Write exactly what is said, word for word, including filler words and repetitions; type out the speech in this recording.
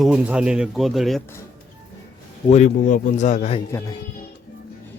धुवून झालेले गोदड्यात. वरी बघू आपण जागा आहे का नाही.